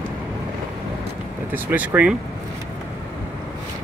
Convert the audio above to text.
The display screen.